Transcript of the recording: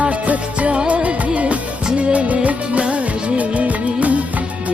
Artık cahil civelek yarim.